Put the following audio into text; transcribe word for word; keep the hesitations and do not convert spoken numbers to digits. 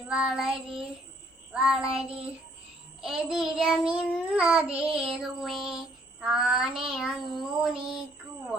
വളര് വളര് എതിരെ നിന്നതേതുമേ താനെ അങ്ങു നീക്കുവാൻ.